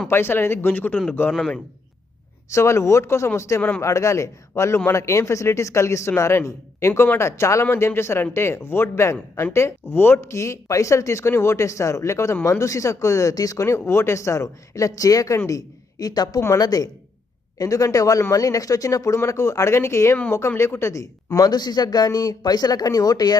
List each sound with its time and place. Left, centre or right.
0.1 s speech: left
2.5 s a man's voice: left
13.7 s speech: left
17.6 s speech: left